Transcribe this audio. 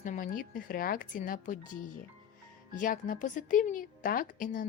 Різноманітних реакцій на події, як на позитивні, так і на